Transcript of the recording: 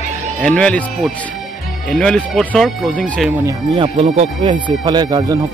Annual স্পৰ্টছৰ closing ceremony আমি আপোনালোকক লৈ আহিছোঁ। এইফালে গাৰ্জেনসকল।